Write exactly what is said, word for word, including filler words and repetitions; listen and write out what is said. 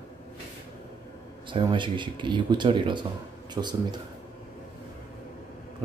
사용하시기 쉽게 이 구짜리라서 좋습니다.